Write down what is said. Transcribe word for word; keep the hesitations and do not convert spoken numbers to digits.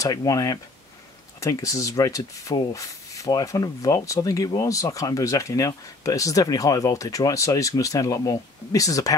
Take one amp. I think this is rated for five hundred volts, I think it was. I can't remember exactly now, but this is definitely high voltage, right? So this can withstand a lot more. This is a power.